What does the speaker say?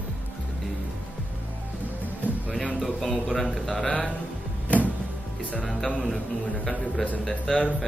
Jadi pokoknya untuk pengukuran getaran disarankan menggunakan vibration tester.